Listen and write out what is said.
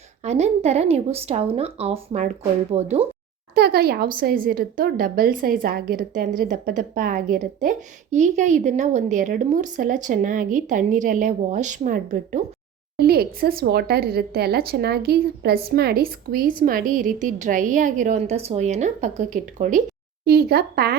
ಅನಂತರ ನೀವು ಸ್ಟವ್ನ ಆಫ್ ಮಾಡ್ಕೊಳ್ಬೋದು. ಹಾಕಿದಾಗ ಯಾವ ಸೈಜ್ ಇರುತ್ತೋ ಡಬಲ್ ಸೈಜ್ ಆಗಿರುತ್ತೆ, ಅಂದರೆ ದಪ್ಪ ದಪ್ಪ ಆಗಿರುತ್ತೆ. ಈಗ ಇದನ್ನು ಒಂದು 2-3 ಸಲ ಚೆನ್ನಾಗಿ ತಣ್ಣೀರಲ್ಲೇ ವಾಶ್ ಮಾಡಿಬಿಟ್ಟು, ಇಲ್ಲಿ ಎಕ್ಸಸ್ ವಾಟರ್ ಇರುತ್ತೆ ಅಲ್ಲ, ಚೆನ್ನಾಗಿ ಪ್ರೆಸ್ ಮಾಡಿ ಸ್ಕ್ವೀಸ್ ಮಾಡಿ ಈ ರೀತಿ ಡ್ರೈ ಆಗಿರೋವಂಥ ಸೋಯಾನ ಪಕ್ಕಕ್ಕೆ ಇಟ್ಕೊಳ್ಳಿ. ಈಗ ಪ್ಯಾನ್.